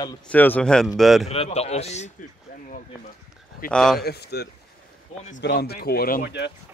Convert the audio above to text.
Se vad som händer. Rädda oss. Skicka efter brandkåren.